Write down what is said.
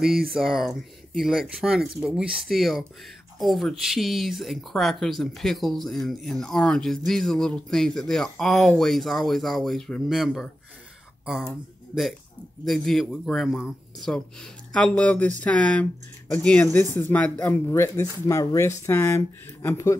These electronics, but we still over cheese and crackers and pickles and oranges. These are little things that they'll always, always, always remember that they did with Grandma. So I love this time. Again, this is my rest time. I'm putting